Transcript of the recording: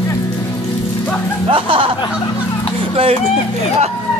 Lain.